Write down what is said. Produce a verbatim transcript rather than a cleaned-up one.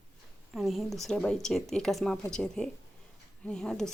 आणि हे दुसऱ्या बाईचे आहेत, एकाच मापाचे आहेत हे. आणि ह्या दुसऱ्या.